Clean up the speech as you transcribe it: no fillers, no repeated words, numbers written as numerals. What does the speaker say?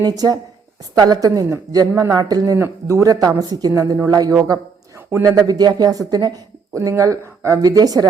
ജനിച്ച സ്ഥലത്തു നിന്നും ജന്മനാട്ടിൽ നിന്നും ദൂരെ താമസിക്കുന്നതിനുള്ള യോഗം. ഉന്നത വിദ്യാഭ്യാസത്തിന് നിങ്ങൾ വിദേശ.